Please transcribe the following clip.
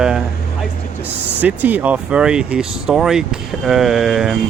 City of very historic.